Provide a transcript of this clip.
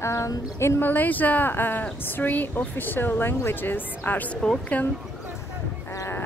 In Malaysia, three official languages are spoken.